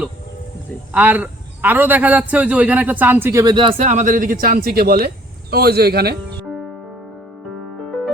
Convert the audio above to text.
আর আরো দেখা যাচ্ছে ওই যে ওইখানে একটা চানচিকে বেঁধে আছে, আমাদের এদিকে চানচিকে বলে, ওই যে ওইখানে।